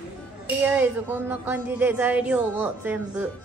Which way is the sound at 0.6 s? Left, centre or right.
Centre.